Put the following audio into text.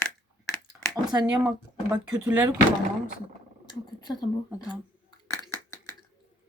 Oğlum sen niye bak kötüleri kullanma mısın? Çok kötü zaten bu. Ha, tamam.